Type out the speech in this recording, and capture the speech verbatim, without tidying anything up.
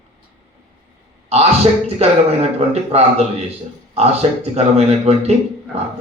ఆసక్తికరమైనటువంటి ప్రార్థనలు చేశారు. ఆసక్తికరమైనటువంటి ప్రార్థన.